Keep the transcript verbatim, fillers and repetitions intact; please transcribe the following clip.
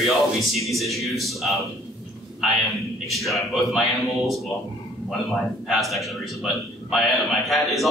Y'all, we see these issues. Um, I am extreme. Both my animals, well, one of mine passed actually recently, but my, my cat is